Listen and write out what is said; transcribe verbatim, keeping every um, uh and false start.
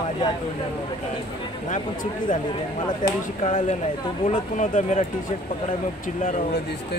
माझी आठवण नाही काय नाही, पण चुकी झाली रे, मला त्या दिवशी कळालं नाही. तो बोलत पण होता, मेरा टी शर्ट पकडा, मग चिल्ला रहा. एवढं दिसतंय.